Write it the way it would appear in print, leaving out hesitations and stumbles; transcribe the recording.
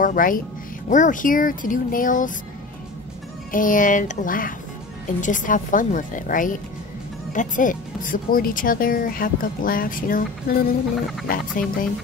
Right? We're here to do nails and laugh and just have fun with it, right? That's it. Support each other, have a couple laughs, you know, that same thing.